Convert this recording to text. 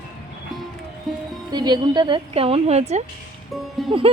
এই বেগুনটা দেখ কেমন হয়েছে।